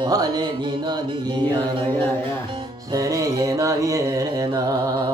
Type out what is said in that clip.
Halê dîna dîyaro. Ya, ya. Serê yena vîyerena.